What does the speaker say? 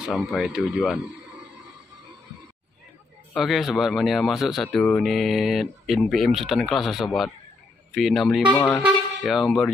Sampai tujuan. Oke sobat mania, masuk satu unit INPM Sultan Kelas sobat V65 yang.